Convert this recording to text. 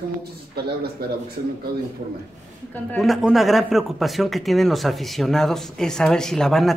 Mucho sus palabras para Boxeo Nocaut Informa. Una gran preocupación que tienen los aficionados es saber si la van a